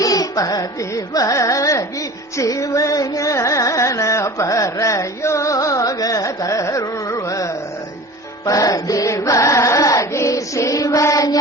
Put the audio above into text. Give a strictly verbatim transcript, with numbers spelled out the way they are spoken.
பதிவாகி சிவஞான பரயோக தருள்வாய். பதிவாகி சிவ.